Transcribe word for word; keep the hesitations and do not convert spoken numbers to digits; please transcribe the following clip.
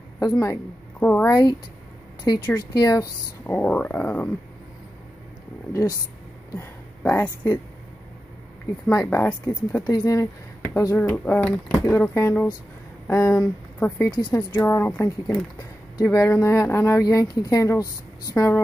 Those make great teacher's gifts or um, just basket. You can make baskets and put these in it. Those are um, cute little candles. Um, for fifty cents a jar, I don't think you can do better than that. I know Yankee candles smell really